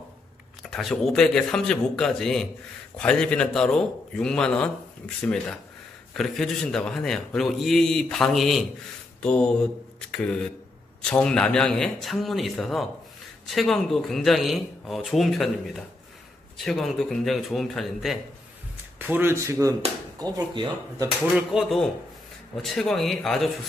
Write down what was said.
다시 500에 35까지 관리비는 따로 6만원 있습니다. 그렇게 해주신다고 하네요. 그리고 이 방이 또 그 정남향에 창문이 있어서 채광도 굉장히 좋은 편입니다. 채광도 굉장히 좋은 편인데 불을 지금 꺼볼게요. 일단 불을 꺼도 채광이 아주 좋습니다.